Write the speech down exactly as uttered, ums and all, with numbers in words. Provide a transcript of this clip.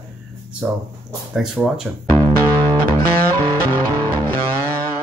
So thanks for watching.